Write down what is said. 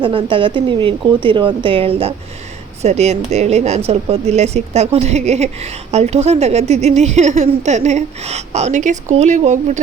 ನಾನು ತಗೋತೀನಿ, ನೀನು ಕೂತಿರು ಅಂತ ಹೇಳ್ದ. ಸರಿ ಅಂತೇಳಿ ನಾನು ಸ್ವಲ್ಪ ಹೊತ್ತು ಇಲ್ಲೇ ಸಿಗ್ತಾ ಕೊನೆಗೆ ಅಲ್ಲಿ ಟೋಕನ್ ತಗೋತಿದ್ದೀನಿ ಅಂತಾನೆ. ಅವನಿಗೆ ಸ್ಕೂಲಿಗೆ ಹೋಗ್ಬಿಟ್ರೆ.